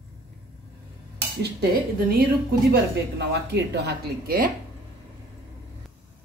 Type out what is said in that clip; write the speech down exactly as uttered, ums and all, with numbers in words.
ಇಷ್ಟೇ. ಇದು ನೀರು ಕುದಿ ಬರಬೇಕು ನಾವು ಅಕ್ಕಿ ಹಿಟ್ಟು ಹಾಕಲಿಕ್ಕೆ.